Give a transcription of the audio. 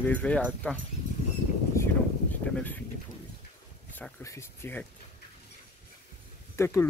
Réveiller à temps. Sinon, c'était même fini pour lui. Sacrifice direct. Dès que